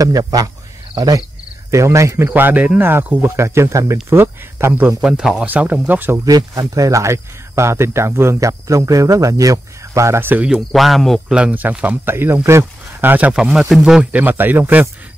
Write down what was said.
Xâm nhập vào ở đây. Thì hôm nay Minh Khoa đến khu vực Chơn Thành, Bình Phước thăm vườn của anh Thọ 600 gốc sầu riêng anh thuê lại, và tình trạng vườn gặp lông rêu rất là nhiều và đã sử dụng qua một lần sản phẩm tẩy lông rêu, sản phẩm tinh vôi để mà tẩy lông rêu.